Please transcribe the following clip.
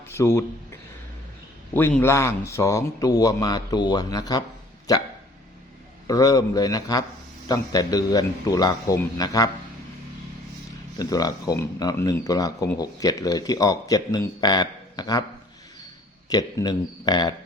สูตร วิ่งล่าง2ตัวมาตัวนะครับ จะ เริ่มเลยนะครับ ตั้งแต่เดือนตุลาคมนะครับ เดือนตุลาคม1ตุลาคม67เลยที่ออก718นะครับ718